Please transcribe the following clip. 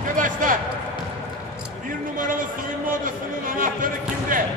Arkadaşlar, 1 numaralı soyunma odasının anahtarı kimde?